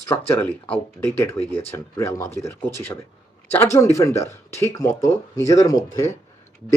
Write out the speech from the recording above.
Structurally outdated হয়ে গিয়েছেন Real মাদ্রিদের কোচ হিসাবে। চারজন ডিফেন্ডার ঠিক মতো নিজেদের মধ্যে।